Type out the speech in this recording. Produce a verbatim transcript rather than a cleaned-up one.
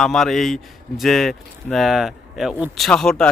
আমার এই যে উৎসাহটা।